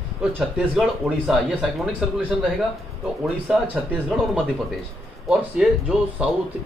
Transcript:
तो छत्तीसगढ़, उड़ीसा, ये cyclonic circulation रहेगा। तो उड़ीसा, छत्तीसगढ़ और मध्य प्रदेश, और ये जो साउथ